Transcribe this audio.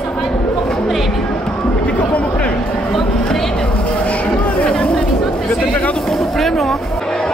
Só vai no combo prêmio. O que que é o combo prêmio? Combo prêmio? Devia ter pegado o combo prêmio lá.